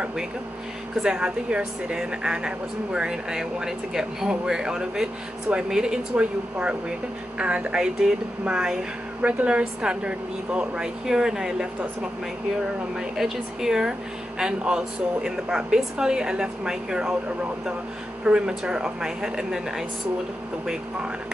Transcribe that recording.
Wig because I had the hair sitting and I wasn't wearing and I wanted to get more wear out of it, so I made it into a U-part wig, and I did my regular standard leave out right here, and I left out some of my hair around my edges here and also in the back. Basically, I left my hair out around the perimeter of my head, and then I sewed the wig on.